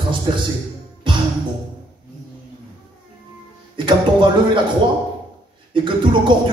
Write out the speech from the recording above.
Transpercé. Pas un mot. Et quand on va lever la croix, et que tout le corps du